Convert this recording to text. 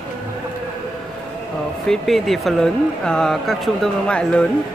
Ở Philippines thì phần lớn các trung tâm thương mại lớn.